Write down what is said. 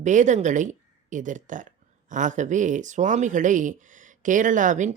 பேதங்களை எதிர்த்தார். ஆகவே சுவாமிகளை கேரளாவின்